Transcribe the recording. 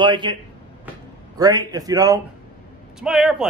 Like it, great. If you don't, it's my airplane.